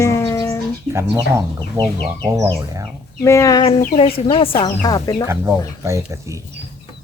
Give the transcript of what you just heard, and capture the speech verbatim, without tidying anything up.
น คันบ่ฮ้องก็บ่บอกบ่เว้าแล้ว แม่นผู้ใดสิมาสร้างภาพเป็นเนาะ คันเว้าไปก็สิ